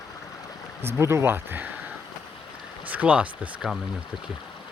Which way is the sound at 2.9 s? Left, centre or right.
Centre.